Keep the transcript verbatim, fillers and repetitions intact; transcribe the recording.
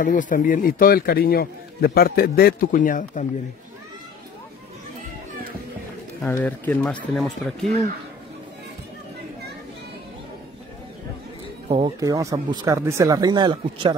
Saludos también y todo el cariño de parte de tu cuñada también. A ver, ¿quién más tenemos por aquí? Ok, vamos a buscar. Dice la reina de la cuchara.